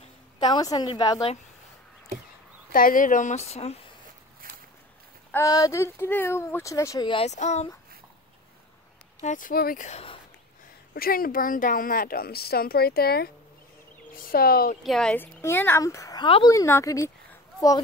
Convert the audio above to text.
That almost ended badly. That did almost. What should I show you guys? That's where we're trying to burn down that stump right there. So, yeah, guys, and I'm probably not going to be vlogging.